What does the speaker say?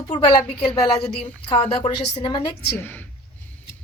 দুপুরবেলা বিকেলবেলা যদি খাওয়া দাওয়া করে সে সিনেমা দেখছি।